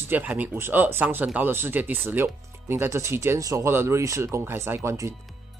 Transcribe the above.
世界排名52上升到了世界第16，并在这期间收获了瑞士公开赛冠军。